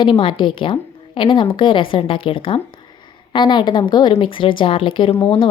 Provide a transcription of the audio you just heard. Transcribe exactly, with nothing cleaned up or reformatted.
ഇനി മാറ്റി വയ്ക്കാം. ഇനി നമുക്ക് രസം ഉണ്ടാക്കിയെടുക്കാം. അതിനായിട്ട് നമുക്ക് ഒരു മിക്സിയുടെ ജാറിലേക്ക് ഒരു മൂന്ന്.